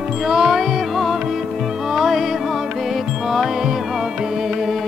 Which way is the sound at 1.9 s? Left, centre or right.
Centre.